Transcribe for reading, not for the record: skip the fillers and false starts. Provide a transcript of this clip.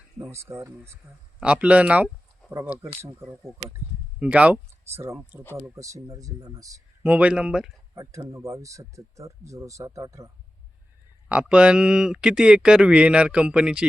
नमस्कार, नमस्कार. आपलं नाव? प्रभाकर शंकरराव कोकाटे. गाव? श्रीरामपूर, तालुका सिन्नर, जिल्हा नाशिक. Mobile number? 9822770718. आपण किती एकर VNR कंपनीची?